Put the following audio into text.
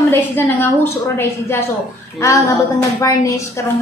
Day siya nangahuso ra day siya. So, ang abot ang nagvarnish karong.